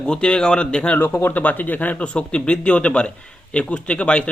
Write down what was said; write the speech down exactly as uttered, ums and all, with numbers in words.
গতিবেগ আমরা এখানে লক্ষ্য করতে পারছি যে এখানে একটু শক্তি বৃদ্ধি হতে পারে একুশ থেকে বাইশ।